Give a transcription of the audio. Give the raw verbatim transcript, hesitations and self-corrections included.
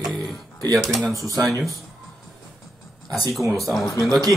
que ya tengan sus años, así como lo estamos viendo aquí.